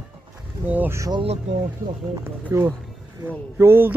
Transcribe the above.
Maşallah danışır. Yox. Yolda.